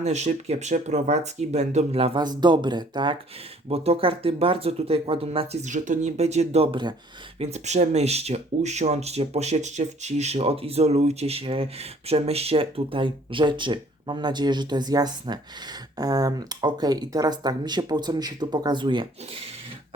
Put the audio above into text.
Szybkie przeprowadzki będą dla Was dobre, tak? Bo to karty bardzo tutaj kładą nacisk, że to nie będzie dobre. Więc przemyślcie, usiądźcie, posiedźcie w ciszy, odizolujcie się, przemyślcie tutaj rzeczy. Mam nadzieję, że to jest jasne. Ok, i teraz tak, co mi się tu pokazuje?